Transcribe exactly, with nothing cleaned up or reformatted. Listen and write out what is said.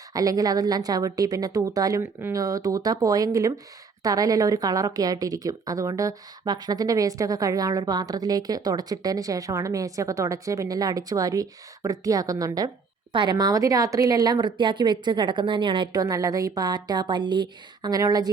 അല്ലെങ്കിൽ അതെല്ലാം ചവിട്ടി പിന്നെ തൂത്താലും തൂത്താൽ പോയെങ്കിലും തറയിലെല്ലാം ഒരു കളറൊക്കെ ആയിട്ടിരിക്കും. അതുകൊണ്ട് ഭക്ഷണത്തിന്റെ വേസ്റ്റൊക്കെ കഴുകാനുള്ളൊരു പാത്രത്തിലേക്ക് തുടച്ചിട്ടതിന് ശേഷമാണ് മേശയൊക്കെ തുടച്ച് പിന്നെല്ലാം അടിച്ച് വാരി വൃത്തിയാക്കുന്നുണ്ട്. പരമാവധി രാത്രിയിലെല്ലാം വൃത്തിയാക്കി വെച്ച് കിടക്കുന്നത് തന്നെയാണ് ഏറ്റവും നല്ലത്. ഈ പാറ്റ, പല്ലി അങ്ങനെയുള്ള.